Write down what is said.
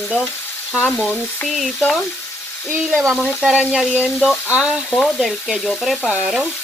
Jamoncito y le vamos a estar añadiendo ajo del que yo preparo.